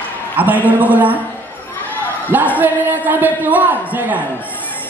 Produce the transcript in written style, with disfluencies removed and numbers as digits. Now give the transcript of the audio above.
Abay ko na ko lang. Last 3 minutes and 51 seconds.